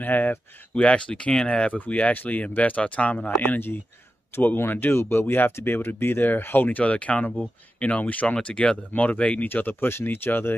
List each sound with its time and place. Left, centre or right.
0.0 s speech: left
6.8 s speech: centre